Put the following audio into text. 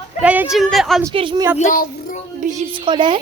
Ben şimdi alışverişimi yaptık. Yavrum. Bir cips kole.